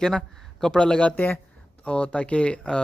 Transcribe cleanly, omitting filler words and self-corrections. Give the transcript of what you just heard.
है ना, कपड़ा लगाते हैं और ताकि।